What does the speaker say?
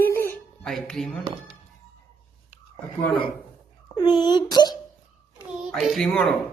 Ice cream ആണോ? അക്കു ആണോ? Ice cream വേണോ?